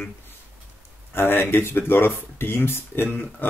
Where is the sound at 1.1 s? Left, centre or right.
Left.